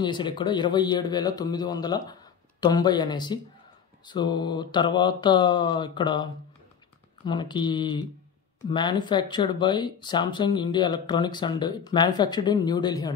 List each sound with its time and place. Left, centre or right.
0.0 s speech: centre